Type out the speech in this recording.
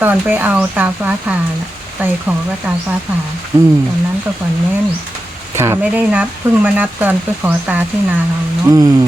ตอนไปเอาตาฟ้าผ่าน่ะไปขอก็ตาฟ้าผ่า อืม ตอนนั้นก็ฝันแม่น ครับ ไม่ได้นับเพิ่งมานับตอนไปขอตาที่นาเราเนาะ อืม